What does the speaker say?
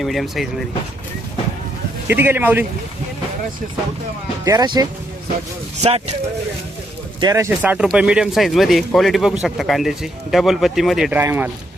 Medium साईजमध्ये किती गेले माऊली? 1360, 1360 रुपये मीडियम साईजमध्ये. क्वालिटी बघू शकता कांद्याची, डबल पत्तीमध्ये ड्राय माल.